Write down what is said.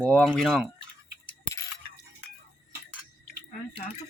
บองพี่น้อง อันสาม